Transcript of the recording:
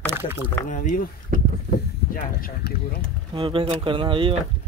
Pesca con carnada viva. Ya, chaval, tiburón. No pesca con carnada viva.